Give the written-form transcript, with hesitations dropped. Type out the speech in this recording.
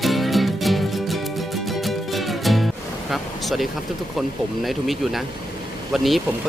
ครับ สวัสดีครับทุกๆคนผมไนท์ทูมิตอยู่นะ วันนี้ผมก็